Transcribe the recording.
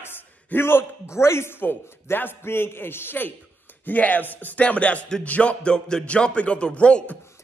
He looked graceful. That's being in shape. He has stamina. That's the jumping of the rope.